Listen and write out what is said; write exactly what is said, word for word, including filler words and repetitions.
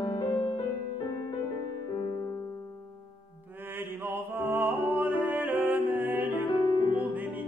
Belle m'en va.